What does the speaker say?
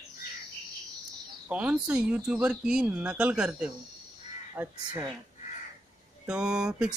कौन से यूट्यूबर की नकल करते हो? अच्छा, तो।